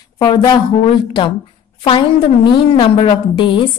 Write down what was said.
for the whole term. Find the mean number of days.